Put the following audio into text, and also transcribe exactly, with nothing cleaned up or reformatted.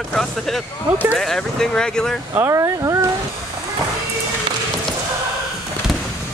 Across the hip. Okay. Re- everything regular. All right, all right.